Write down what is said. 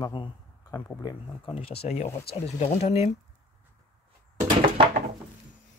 Machen, kein Problem. Dann kann ich das ja hier auch jetzt alles wieder runternehmen.